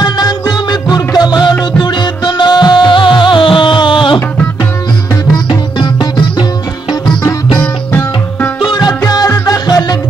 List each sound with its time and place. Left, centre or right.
0.0 s music: left
5.5 s music: left
7.6 s sitar: left
8.6 s music: left